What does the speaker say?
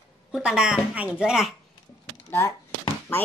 Hút Panda 2500 này. Đấy. Máy.